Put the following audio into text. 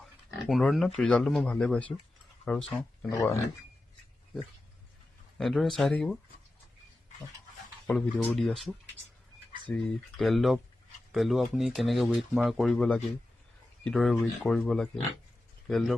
15 দিনত ৰিজাল্টটো মই ভালেই পাইছোঁ আৰু চাওঁ কেনেকুৱা আহে। এনেদৰে চাই থাকিব, সকলো ভিডিঅ'বোৰ দি আছোঁ। যি পেলু আপুনি কেনেকৈ ৱেইট মাৰ্ক কৰিব লাগে, কিদৰে ৱেইট কৰিব লাগে, পেলদৰৱ।